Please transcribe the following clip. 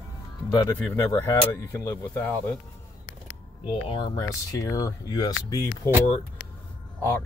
But if you've never had it, you can live without it. Little armrest here, USB port, aux.